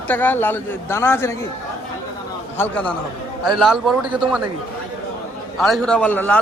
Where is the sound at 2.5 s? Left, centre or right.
Centre.